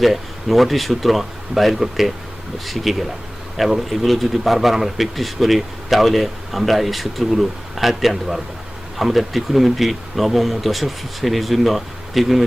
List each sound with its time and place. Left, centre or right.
0.0 s a man's voice: centre